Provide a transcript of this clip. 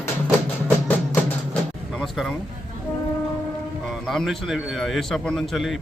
నమస్కారం. నామినేషన్ వేసినప్పటి నుంచి.